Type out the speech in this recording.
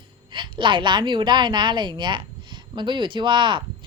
หลายล้านวิวได้นะอะไรอย่างเงี้ย มันก็อยู่ที่ว่า